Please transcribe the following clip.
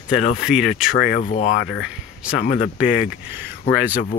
that'll feed a tray of water. Something with a big reservoir.